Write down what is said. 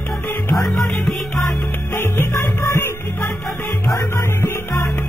তোদের করবো রে শিকার, এই শিকার করে শিকার তোদের করবো রে শিকার।